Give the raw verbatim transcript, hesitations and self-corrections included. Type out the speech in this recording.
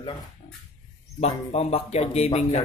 Lang. Back, pang backyard gaming lang.